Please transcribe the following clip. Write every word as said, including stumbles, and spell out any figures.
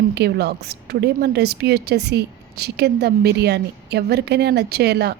M K vlogs. Today మన recipe వచ్చేసి chicken dum biryani. ఎవరికైనా నచ్చేలా.